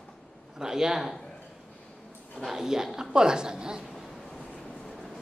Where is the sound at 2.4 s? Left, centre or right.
Centre.